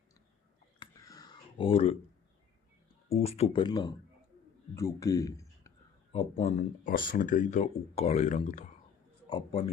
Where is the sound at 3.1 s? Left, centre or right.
Left.